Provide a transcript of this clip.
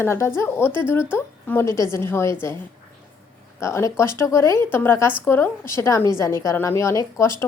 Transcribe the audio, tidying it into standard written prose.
চ্যানেলটা যে অতি দ্রুত মনিটাইজেশন হয়ে যায়। অনেক কষ্ট করেই তোমরা কাজ করো, সেটা আমি জানি, কারণ আমি অনেক কষ্ট।